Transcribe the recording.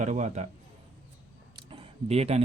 తరువాత డేట్ అనేది.